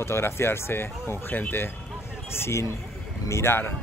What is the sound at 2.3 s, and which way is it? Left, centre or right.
Speech, left.